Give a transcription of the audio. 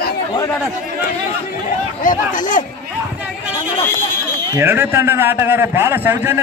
ಎರಡು ತಂಡದ ಆಟಗಾರರು ಬಹಳ ಸೌಜನ್ಯ.